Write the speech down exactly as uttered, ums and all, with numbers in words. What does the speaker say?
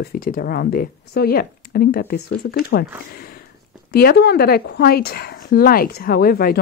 Fitted around there. So yeah, I think that this was a good one. The other one that I quite liked, however, I don't